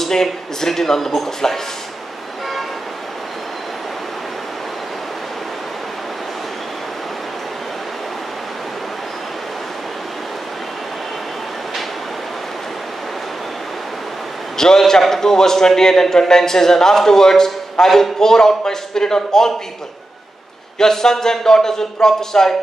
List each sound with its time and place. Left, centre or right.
0.0 s a man's voice: centre
14.6 s a man's voice: centre
20.8 s a man's voice: centre